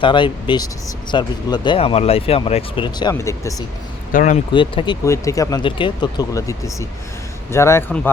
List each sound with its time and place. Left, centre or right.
0.0 s speech: left
4.1 s speech: left
4.5 s speech: left